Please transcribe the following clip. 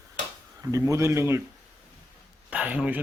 리모델링을 다 해놓으셨.